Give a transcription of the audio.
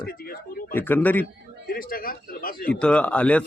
एकंदरीत इथं आल्याच.